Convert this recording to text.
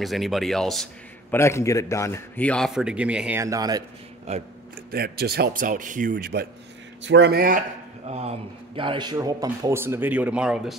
As anybody else, but I can get it done. He offered to give me a hand on it. That just helps out huge, but it's where I'm at. God, I sure hope I'm posting the video tomorrow of this.